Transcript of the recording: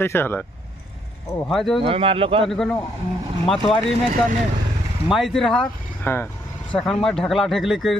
कैसे हलक? वह जो तनिको मतवारी में तने माइत रहा। हाँ। सेखन में ढकला ढकली कर।